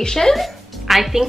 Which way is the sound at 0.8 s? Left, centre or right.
Centre.